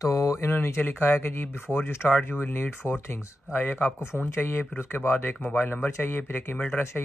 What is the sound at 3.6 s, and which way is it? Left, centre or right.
Speech, left.